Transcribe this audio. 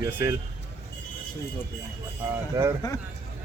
असेल. हा, तर.